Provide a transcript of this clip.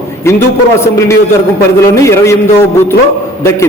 Hindupuram assembly నియోజకవర్గం పరిధిలోని 28వ బూత్లో దక్కింది.